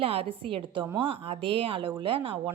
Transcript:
அரிசி எடுத்தோமோ அதே அளவில் நான்.